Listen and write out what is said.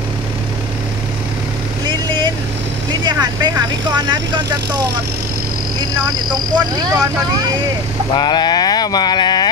ลินลินลินอย่าหันไปหาพี่กรณ์นะ พี่กรณ์จะตก ลินนอนอยู่ตรงก้นพี่กรณ์พอดี มาแล้วมาแล้ว